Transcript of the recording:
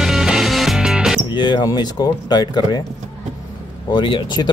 ये हम इसको टाइट कर रहे हैं और ये अच्छी तरह।